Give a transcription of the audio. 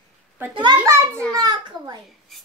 По три? Давай по одинаковой.